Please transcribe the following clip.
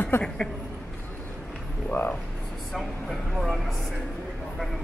Wow.